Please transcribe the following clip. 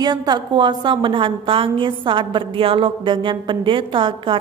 Tak kuasa menahan tangis saat berdialog dengan Pendeta.